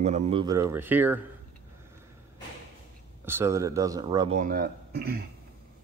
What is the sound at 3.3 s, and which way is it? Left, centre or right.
A man's voice, centre.